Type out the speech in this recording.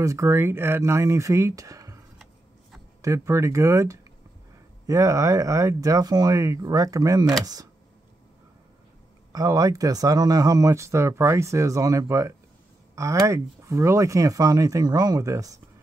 Was great at 90 feet. Did pretty good. Yeah, I definitely recommend this. I like this. I don't know how much the price is on it, but I really can't find anything wrong with this.